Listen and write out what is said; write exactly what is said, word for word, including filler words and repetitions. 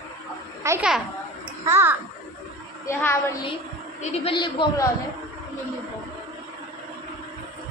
आहे का? हा. ते हा म्हणली. तिने पण लिप बॉम्ब लावले. मी लिप बॉम्ब.